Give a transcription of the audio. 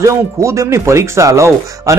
હું ખુદ એમની પરીક્ષા લઉં. અને